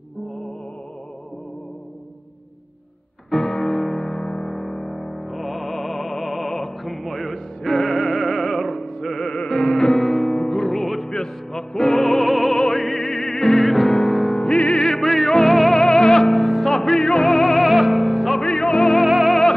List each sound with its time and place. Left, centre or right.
3.3 s music: centre
14.4 s music: left
14.9 s music: centre
18.4 s music: centre
18.9 s music: centre